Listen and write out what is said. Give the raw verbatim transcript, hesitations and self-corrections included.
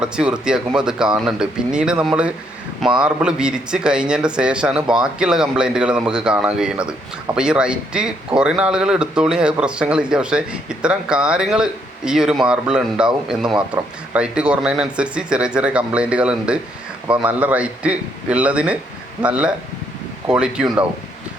തുടച്ച് വൃത്തിയാക്കുമ്പോൾ അത് കാണുന്നുണ്ട്. പിന്നീട് നമ്മൾ മാർബിൾ വിരിച്ച് കഴിഞ്ഞതിന്റെ ശേഷമാണ് ബാക്കിയുള്ള കംപ്ലൈൻറ്റുകൾ നമുക്ക് കാണാൻ കഴിയുന്നത്. അപ്പോൾ ഈ റേറ്റ് കുറയുന്ന ആളുകൾ എടുത്തോളി, അത് പ്രശ്നങ്ങളില്ല. പക്ഷേ ഇത്തരം കാര്യങ്ങൾ ഈ ഒരു മാർബിൾ ഉണ്ടാവും എന്ന് മാത്രം. റേറ്റ് കുറഞ്ഞതിനനുസരിച്ച് ചെറിയ ചെറിയ കംപ്ലൈൻറ്റുകളുണ്ട്. അപ്പോൾ നല്ല റേറ്റ് ഉള്ളതിന് നല്ല ക്വാളിറ്റി ഉണ്ടാവും.